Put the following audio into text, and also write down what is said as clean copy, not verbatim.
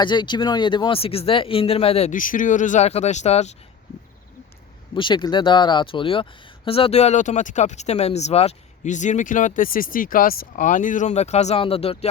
Sadece 2017 ve 18'de indirmede düşürüyoruz arkadaşlar. Bu şekilde daha rahat oluyor. Hıza duyarlı otomatik kapı kilitlememiz var. 120 km sesli ikaz, ani durum ve kazağında dörtlü.